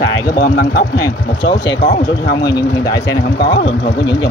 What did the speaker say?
Xài cái bơm tăng tốc ha, một số xe có, một số xe không, nhưng hiện tại xe này không có. Thường thường có những dòng.